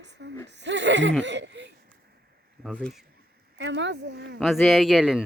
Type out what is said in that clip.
Mazı işte. He, Mazı. Mazıya gelin.